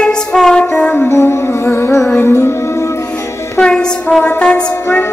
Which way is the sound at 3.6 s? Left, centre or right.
Centre.